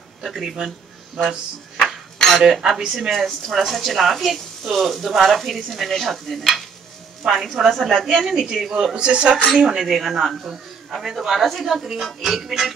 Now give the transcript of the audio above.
तकरीबन बस। और अब इसे मैं थोड़ा सा चला के तो दोबारा फिर इसे मैंने ढक देना है। पानी थोड़ा सा लग गया ना नीचे, वो उसे सख्त नहीं होने देगा नान को। अब मैं दोबारा से ढक रही हूँ 1 मिनट।